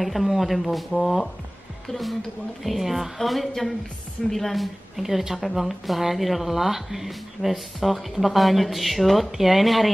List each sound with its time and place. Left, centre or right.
0.0 s speech: centre
4.9 s speech: centre